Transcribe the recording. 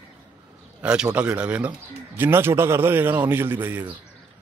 ایہہ چھوٹا گیڑا وے نا، جنا چھوٹا کردا جائے گا نا، اونی جلدی بہہ جائے گا۔